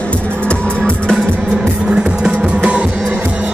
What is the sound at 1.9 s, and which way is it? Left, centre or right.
Music, centre.